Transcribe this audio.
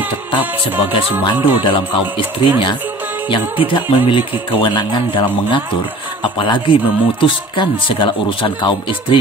Tetap sebagai sumando dalam kaum istrinya yang tidak memiliki kewenangan dalam mengatur, apalagi memutuskan segala urusan kaum istri.